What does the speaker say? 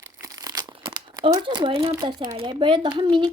Orta boy not defterleri böyle daha minik.